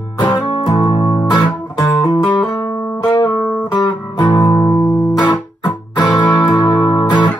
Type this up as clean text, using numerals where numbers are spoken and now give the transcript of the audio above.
(no speech)